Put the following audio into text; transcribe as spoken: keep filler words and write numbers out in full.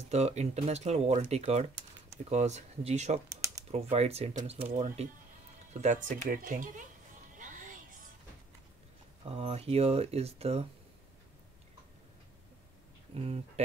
The international warranty card, because G-Shock provides international warranty, so that's a great thing. Uh, here is the mm,